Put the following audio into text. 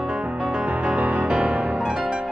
(no speech)